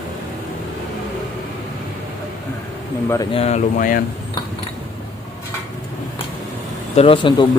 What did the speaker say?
Ini baretnya lumayan. Terus untuk